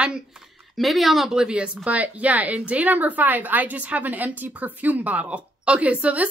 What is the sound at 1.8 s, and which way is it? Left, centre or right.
A woman's voice, right.